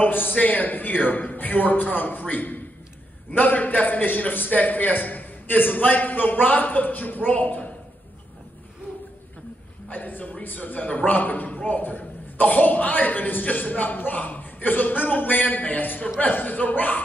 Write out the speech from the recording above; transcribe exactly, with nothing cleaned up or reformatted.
Sand here, pure concrete. Another definition of steadfast is like the Rock of Gibraltar. I did some research on the Rock of Gibraltar. The whole island is just about rock. There's a little landmass, the rest is a rock.